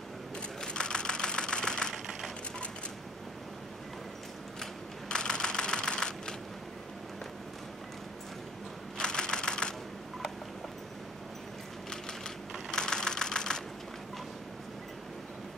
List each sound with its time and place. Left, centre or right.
0.6 s typewriter: centre
4.6 s camera: centre
8.9 s typewriter: centre
12.7 s engine: centre